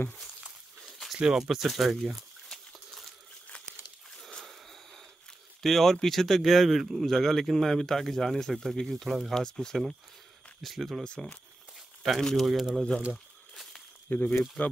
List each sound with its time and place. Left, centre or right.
0.8 s a sound: centre
1.1 s speech: centre
2.5 s a sound: centre
5.6 s speech: centre
12.4 s speech: centre
14.1 s speech: left